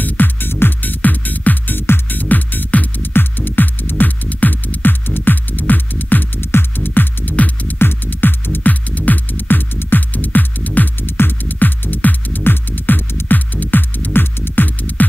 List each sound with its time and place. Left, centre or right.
0.0 s music: left